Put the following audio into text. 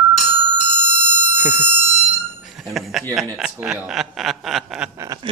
And hearing it squeal.